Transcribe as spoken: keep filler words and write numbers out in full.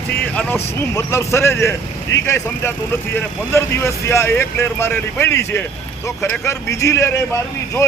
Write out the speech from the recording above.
આનો શું મતલબ સરે છે એ કંઈ સમજાતું નથી. અને પંદર દિવસથી આ એક લેર મારેલી પડી છે, તો ખરેખર બીજી લેર એ મારવી જોઈએ.